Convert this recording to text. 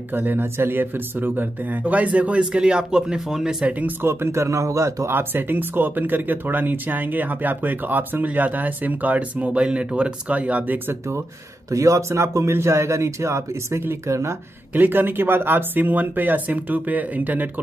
कर लेना। चलिए फिर शुरू करते हैं। तो गाइस देखो, इसके लिए आपको अपने फोन में सेटिंग्स को ओपन करना होगा। तो आप सेटिंग्स को ओपन करके थोड़ा नीचे आएंगे, यहाँ पे आपको एक ऑप्शन मिल जाता है SIM cards mobile networks का, ये आप देख सकते हो। तो ये ऑप्शन आपको मिल जाएगा नीचे, आप इस पर क्लिक करना। क्लिक करने के बाद आप सिम 1 पे या सिम 2 पे इंटरनेट को